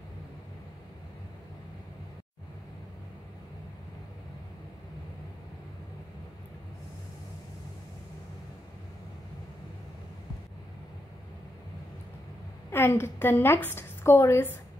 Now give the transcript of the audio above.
And the next score is